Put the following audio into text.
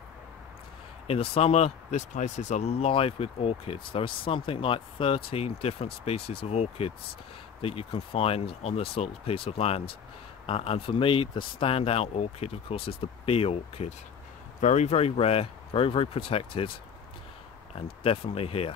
In the summer, this place is alive with orchids. There are something like 13 different species of orchids that you can find on this little piece of land. And for me, the standout orchid, of course, is the bee orchid. Very, very rare, very, very protected, and definitely here.